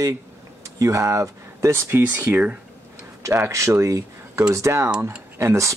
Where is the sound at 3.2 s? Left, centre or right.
Right.